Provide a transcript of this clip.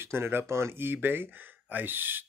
It up on eBay. I